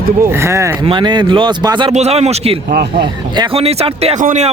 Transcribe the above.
দেবো। হ্যাঁ, মানে লস, বাজার বোঝা মুশকিল। এখনই চারটে, এখনই।